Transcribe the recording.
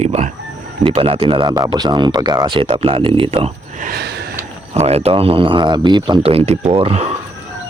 Iba. Hindi pa natin natatapos ang pagkakasetup natin dito. O, ito mga habi, pan 24.